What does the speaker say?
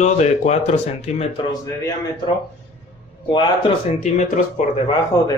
De 4 centímetros de diámetro, 4 centímetros por debajo de